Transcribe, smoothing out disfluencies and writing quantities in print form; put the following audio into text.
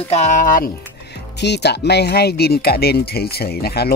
การ ที่จะไม่ให้ดินกระเด็นเฉยๆนะคะ